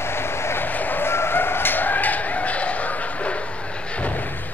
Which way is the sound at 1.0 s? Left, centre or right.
Left.